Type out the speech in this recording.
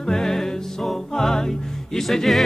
Beso, ay, y se.